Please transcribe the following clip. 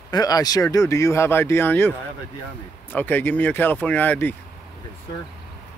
I sure do. Do you have ID on you? Yeah, I have ID on me. Okay, give me your California ID. Okay, sir.